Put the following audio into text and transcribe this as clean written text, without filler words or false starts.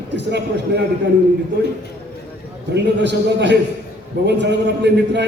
तिसरा प्रश्न या ठिकाणी मी घेतोय. थंड दशकात आहेच. बबन साळकर आपले मित्र आहेत.